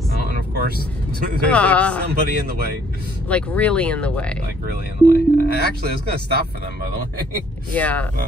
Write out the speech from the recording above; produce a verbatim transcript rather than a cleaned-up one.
Oh, and of course, there's like somebody in the way. Like really in the way. Like really in the way. I actually, I was gonna stop for them, by the way. Yeah.